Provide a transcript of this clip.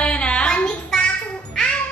Tayo na. Panibagong.